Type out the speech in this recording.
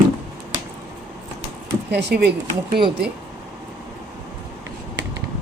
ही अशी मोकळी होते.